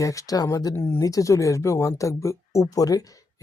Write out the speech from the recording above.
Extra আমাদের নিচে চলে আসবে, ওয়ান থাকবে উপরে।